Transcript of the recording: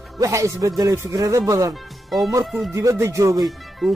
Waxaa isbeddelay fikrado badan oo markuu dibadda joogay uu.